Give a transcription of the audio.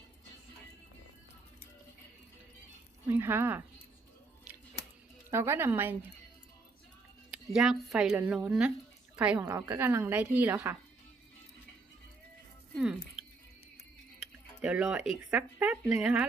นี่ค่ะ เราก็นำมา ย่างไฟร้อนๆนะ ไฟของเราก็กำลังได้ที่แล้วค่ะ เดี๋ยวรออีกสักแป๊บหนึ่งนะคะ